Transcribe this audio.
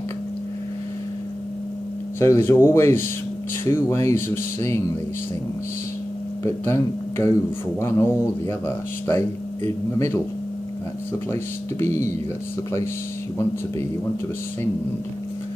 So there's always two ways of seeing these things, but don't go for one or the other. Stay in the middle. That's the place to be. That's the place you want to be. You want to ascend.